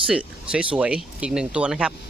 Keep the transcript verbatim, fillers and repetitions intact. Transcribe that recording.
สึสวยๆ อีกหนึ่งตัวนะครับ